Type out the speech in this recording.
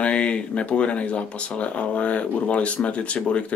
Nepovedený zápas, ale urvali jsme ty tři body, které